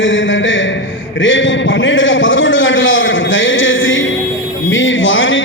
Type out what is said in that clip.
ఏంటంటే రేపు 12 11 గంటల వరకు దయచేసి మీ వాణి.